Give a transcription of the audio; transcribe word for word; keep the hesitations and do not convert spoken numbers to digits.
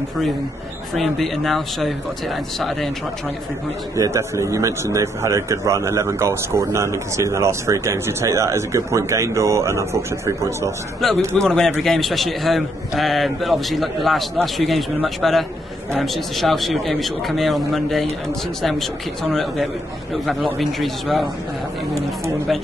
Improving, three unbeaten now, so we've got to take that into Saturday and try, try and get three points. Yeah, definitely. You mentioned they've had a good run, eleven goals scored, none conceded in the last three games. Do you take that as a good point gained or an unfortunate three points lost? Look, we, we want to win every game, especially at home. Um, but obviously, look, the last, the last few games have been much better. Um, since the Sheffield game, we sort of come here on the Monday, and since then we sort of kicked on a little bit. We've, we've had a lot of injuries as well. Uh, I think we only had four on the bench.